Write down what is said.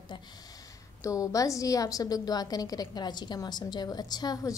है। तो बस जी आप सब लोग दुआ करें कि कराची का मौसम जो है वो अच्छा हो।